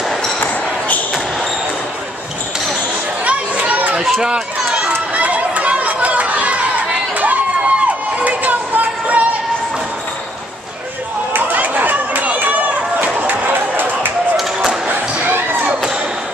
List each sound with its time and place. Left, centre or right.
0.4 s basketball bounce: left
3.3 s children playing: right
5.1 s chatter: right
11.3 s chatter: right
13.0 s a sound: right